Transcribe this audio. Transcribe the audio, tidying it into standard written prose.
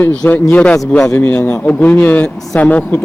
Że nieraz była wymieniana. Ogólnie samochód.